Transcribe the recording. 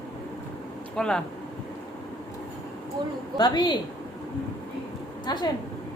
কলা। ভাবি আসেন।